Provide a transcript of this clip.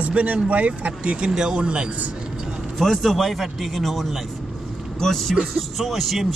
Husband and wife had taken their own lives. First, the wife had taken her own life because she was so ashamed.